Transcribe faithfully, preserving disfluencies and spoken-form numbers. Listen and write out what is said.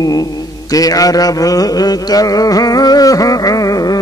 के अरब कर।